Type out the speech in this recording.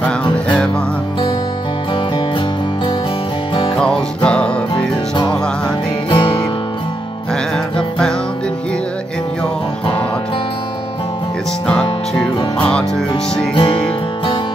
Found heaven. 'Cause love is all I need, and I found it here in your heart. It's not too hard to see.